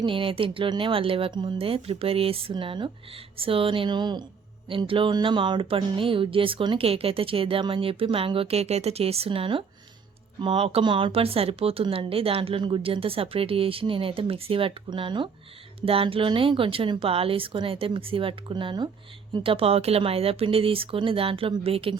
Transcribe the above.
నేనైతే ఇంట్లోనే వాళ్ళు లేవకముందే ప్రిపేర్ చేస్తున్నాను. సో నేను ఇంట్లో ఉన్న మామిడి పండుని యూజ్ చేసుకొని కేక్ అయితే చేద్దామని చెప్పి మ్యాంగో కేక్ అయితే చేస్తున్నాను. ఒక మామిడి పండు సరిపోతుందండి. దాంట్లోని గుజ్జంతా సపరేట్ చేసి నేనైతే మిక్సీ పట్టుకున్నాను. దాంట్లోనే కొంచెం నేను పాలు వేసుకొని అయితే మిక్సీ పట్టుకున్నాను. ఇంకా పావు కిలో మైదా పిండి తీసుకొని దాంట్లో బేకింగ్